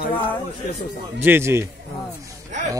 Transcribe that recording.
जी जी।